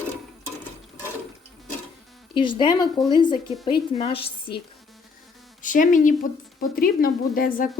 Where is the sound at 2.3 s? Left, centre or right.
Centre.